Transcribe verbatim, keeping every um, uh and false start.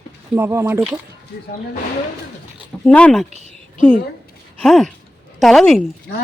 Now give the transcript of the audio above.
বাবা মা ঢোকো। না না, কি? হ্যাঁ, তালা দিইনি।